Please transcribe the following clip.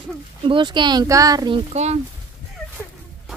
Busquen en cada rincón.